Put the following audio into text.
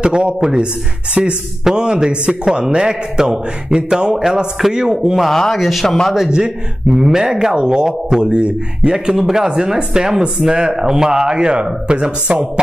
Metrópoles se expandem, se conectam, então elas criam uma área chamada de megalópole. E aqui no Brasil nós temos, né, uma área, por exemplo, São